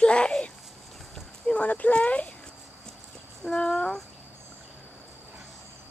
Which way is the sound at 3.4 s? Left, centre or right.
Centre.